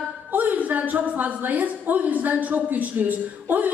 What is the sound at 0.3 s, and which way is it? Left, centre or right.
A woman's voice, right.